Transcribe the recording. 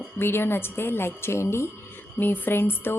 Video నచ్చితే like చేయండి, మీ ఫ్రెండ్స్తో.